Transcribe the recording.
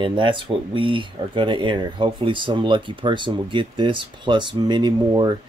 And that's what we are going to enter. Hopefully some lucky person will get this, plus many more.